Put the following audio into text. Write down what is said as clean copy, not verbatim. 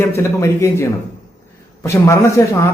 ചിലപ്പോൾ മരിക്കുകയും ചെയ്യണത്. പക്ഷെ മരണശേഷം.